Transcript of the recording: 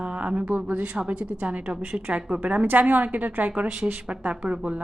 আমি বলবো যে সবাই যদি চান এটা অবশ্যই ট্রাই করবেন। আমি জানি অনেকে এটা ট্রাই করা শেষ, বাট তারপরে বললাম।